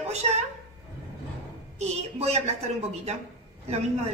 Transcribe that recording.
Apoyar y voy a aplastar un poquito. Lo mismo del